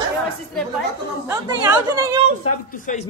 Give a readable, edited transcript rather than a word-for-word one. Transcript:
Eu esses trepar. Não tem áudio nenhum. Tu sabe que tu fez.